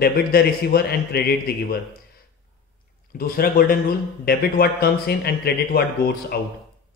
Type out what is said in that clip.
Debit the receiver and credit the giver. दूसरा golden rule, debit what comes in and credit what goes out.